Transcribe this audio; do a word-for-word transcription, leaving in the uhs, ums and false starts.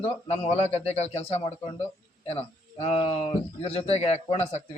ನಮ್ಮ ಹೊಲ ಗದ್ದೆಗಳ ಕೆಲಸ ಮಾಡಿಕೊಂಡು ಏನೋ ಆ, ಇದ್ರ ಜೊತೆಗೆ ಕೋಣ ಸಾಕ್ತೀವಿ.